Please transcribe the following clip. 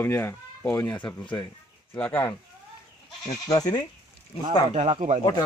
Pohonnya sahabat bonsai. Silakan. Yang sebelah sini Mustam. Udah laku Pak. Oh, udah.